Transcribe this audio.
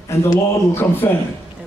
And the Lord will confirm it.